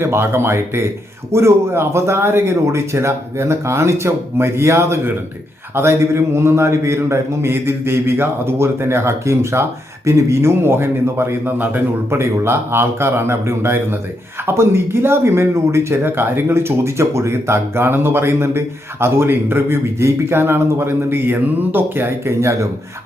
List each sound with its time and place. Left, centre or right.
0.0 s speech: right
12.1 s speech: right